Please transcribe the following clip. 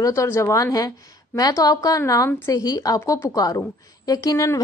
और जवान हैं, मैं तो आपका नाम से ही आपको पुकारूं। यकीनन।